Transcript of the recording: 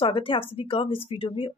स्वागत है आप सभी का इस वीडियो में।